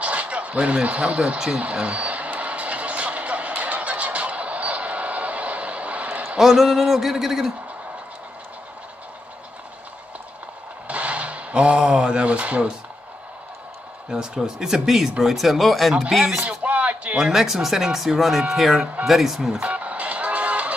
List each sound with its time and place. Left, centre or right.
0.0 s speech: right
1.6 s music: right
6.3 s speech: centre
10.9 s a sound: right
14.0 s speech: centre
16.4 s a sound: right
17.2 s speech: centre
19.6 s music: right